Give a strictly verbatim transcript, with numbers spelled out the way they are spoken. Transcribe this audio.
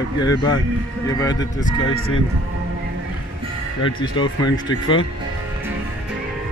Gelber, ihr werdet es gleich sehen. Ich laufe mal ein Stück vor.